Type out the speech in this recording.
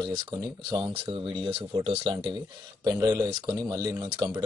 చేసుకొని songs, videos, photos లాంటివి pen డ్రైవ్లో వేసుకొని మళ్ళీ నుంచి కంప్యూటర్.